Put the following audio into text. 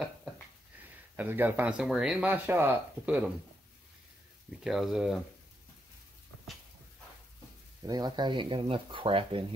I just got to find somewhere in my shop to put them, because it ain't like I ain't got enough crap in